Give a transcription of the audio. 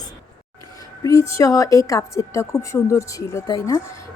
পিরিচ সহ এই কাপ সেটটা খুব সুন্দর ছিল, তাই না?